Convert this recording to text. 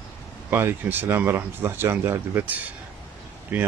Aleykümselam ve rahmetullah can derdi. Dünya.